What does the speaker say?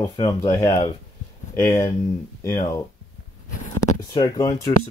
Films I have, and, you know, start going through some.